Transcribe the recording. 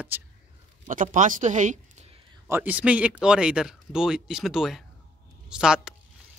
मतलब 5 तो है ही, और इसमें एक और है इधर 2, इसमें 2 है, 7।